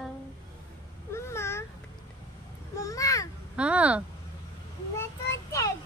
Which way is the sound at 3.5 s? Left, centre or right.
Centre.